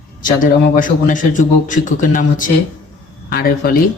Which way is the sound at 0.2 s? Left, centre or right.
Left.